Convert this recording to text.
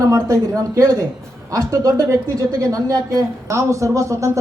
ಮಾಡ್ತಾ ಇದ್ದೀರಿ. ನಾನು ಕೇಳಿದೆ, ಅಷ್ಟು ದೊಡ್ಡ ವ್ಯಕ್ತಿ ಜೊತೆಗೆ ನನ್ನ ಯಾಕೆ? ನಾವು ಸರ್ವ ಸ್ವತಂತ್ರ.